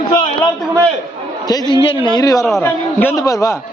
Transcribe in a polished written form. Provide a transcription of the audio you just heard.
எல்லாத்துக்குமே. சரி, இங்கே நின்னு இரு, வர வர. இங்க வந்து பாரு, வா.